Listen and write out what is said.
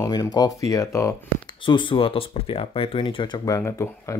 Mau minum kopi atau susu atau seperti apa, itu ini cocok banget tuh. Kalian.